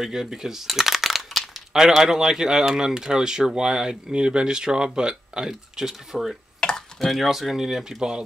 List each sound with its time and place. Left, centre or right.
0.0 s speech: centre
6.6 s a sound: left
7.0 s speech: centre